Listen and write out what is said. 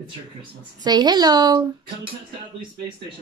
Say hello.